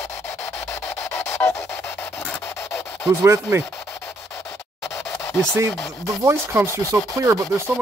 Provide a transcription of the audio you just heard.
Who's with me? You see, the voice comes through so clear, but there's so